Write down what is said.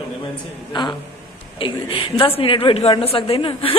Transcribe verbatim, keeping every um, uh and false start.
हुने मान्छे। एक दस मिनट वेट गर्न सक्दैन।